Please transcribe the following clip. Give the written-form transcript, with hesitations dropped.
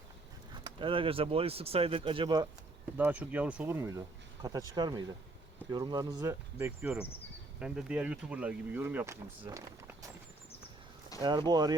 Evet arkadaşlar, bu arıyı sıksaydık acaba daha çok yavrusu olur muydu? Kata çıkar mıydı? Yorumlarınızı bekliyorum. Ben de diğer YouTuber'lar gibi yorum yaptım size. Eğer bu arıyı